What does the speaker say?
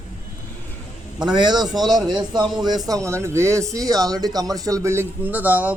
మనం ఏదో సోలార్ వేస్తాము వేస్తాము కదండి, వేసి already commercial building కింద దాదాపు.